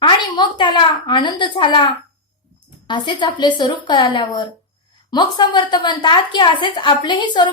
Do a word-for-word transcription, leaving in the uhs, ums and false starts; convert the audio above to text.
आणि मग त्याला आनंद झाला असेच आपले स्वरूप कळाल्यावर. मग समर्थ म्हणतात की असेच आपलेही स्वरूप.